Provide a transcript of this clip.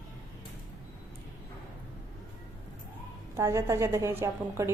ताज्या ताज्या दह्याची आपण कढी.